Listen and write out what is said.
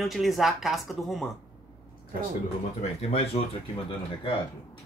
Utilizar a casca do romã. Casca do romã também. Tem mais outro aqui mandando um recado?